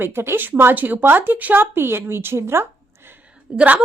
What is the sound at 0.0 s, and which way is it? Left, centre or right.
Speech, right.